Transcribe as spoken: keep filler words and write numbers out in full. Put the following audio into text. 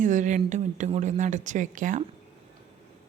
ഇതൊരു രണ്ട് മിനിറ്റും കൂടി ഒന്ന് അടച്ച് വെക്കാം.